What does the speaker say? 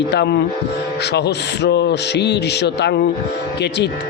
সহস্র শীর্ষতাং কেচিৎ।